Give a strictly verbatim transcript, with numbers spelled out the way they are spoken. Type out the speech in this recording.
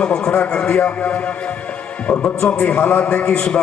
को खड़ा कर दिया और बच्चों की हालात देखी सुधा।